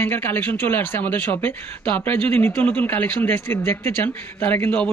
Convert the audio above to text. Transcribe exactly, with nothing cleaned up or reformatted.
লেহেঙ্গার collection চলে আসছে আমাদের শপে। তো আপনারা যদি নিত্য নতুন কালেকশন দেখতে চান তারা কিন্তু অবশ্যই।